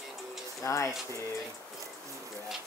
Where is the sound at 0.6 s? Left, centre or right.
Left.